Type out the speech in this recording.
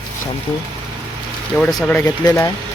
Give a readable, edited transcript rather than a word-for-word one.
Shampoo, एवढं सगळं घेतलेलं आहे.